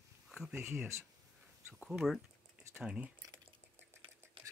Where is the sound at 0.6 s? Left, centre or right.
Right.